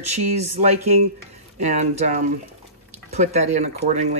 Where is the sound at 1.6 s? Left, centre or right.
Centre.